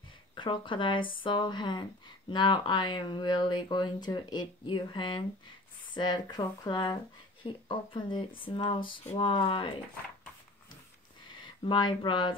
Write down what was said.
Crocodile saw Hen. "Now I am really going to eat you, Hen," said Crocodile. He opened his mouth wide. My brother.